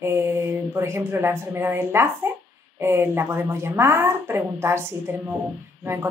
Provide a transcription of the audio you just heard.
Por ejemplo, la enfermera de enlace, la podemos llamar, preguntar si nos